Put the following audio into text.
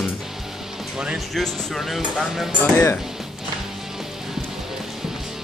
You want to introduce us to our new band member? Oh yeah.